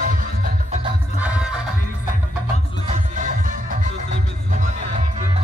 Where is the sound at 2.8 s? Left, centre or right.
Right.